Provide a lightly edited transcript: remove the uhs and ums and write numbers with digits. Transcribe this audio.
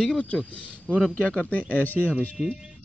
ठीक है बच्चों, और हम क्या करते हैं, ऐसे हम इसकी।